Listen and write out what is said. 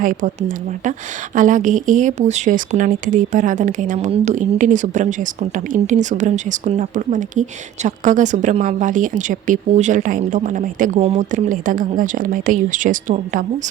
అయిపోతుంది అనమాట. అలాగే ఏ పూజ చేసుకున్నా నిత్య దీపారాధనకైనా ముందు ఇంటిని శుభ్రం చేసుకుంటాం. ఇంటిని శుభ్రం చేసుకున్నప్పుడు మనకి చక్కగా శుభ్రం అవ్వాలి అని చెప్పి పూజల టైంలో మనమైతే గోమూత్రం లేదా గంగాజలం అయితే యూస్ చేస్తూ ఉంటాము.